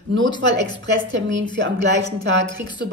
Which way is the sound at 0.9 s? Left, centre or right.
Right.